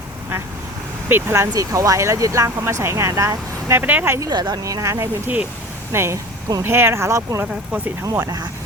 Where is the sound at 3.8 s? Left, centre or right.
Right.